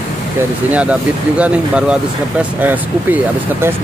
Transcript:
Oke, di sini ada Beat juga nih, baru habis ngetes, Scoopy habis ngetes.